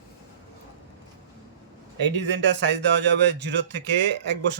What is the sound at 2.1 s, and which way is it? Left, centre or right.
Speech, right.